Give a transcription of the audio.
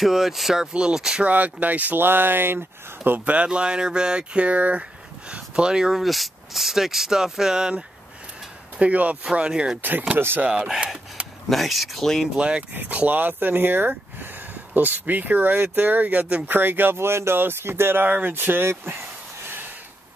To it, sharp little truck, nice line, little bed liner back here, plenty of room to stick stuff in. Let me go up front here and take this out. Nice clean black cloth in here. Little speaker right there. You got them crank up windows. Keep that arm in shape.